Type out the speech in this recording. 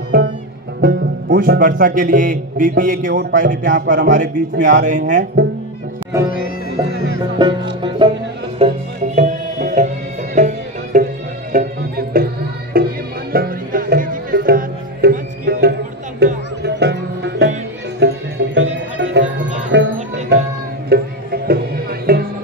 पुष्प वर्षा के लिए बीपीए के और पायलट यहाँ पर हमारे बीच में आ रहे हैं।